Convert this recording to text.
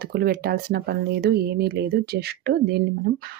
అతుకులు పెట్టాల్సిన పని లేదు, ఏమీ లేదు. జస్ట్ దీన్ని మనం